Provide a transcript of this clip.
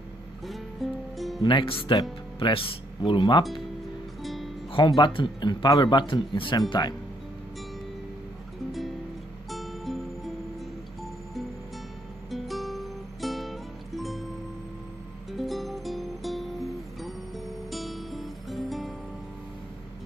Next step, press volume up, home button and power button in same time.